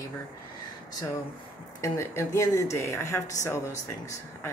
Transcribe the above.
So at the end of the day, I have to sell those things.